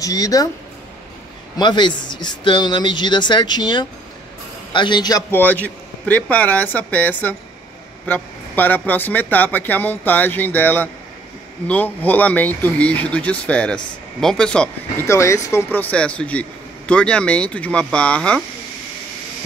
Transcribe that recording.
Medida. Uma vez estando na medida certinha, a gente já pode preparar essa peça para a próxima etapa, que é a montagem dela no rolamento rígido de esferas. Bom, pessoal, então esse foi um processo de torneamento de uma barra.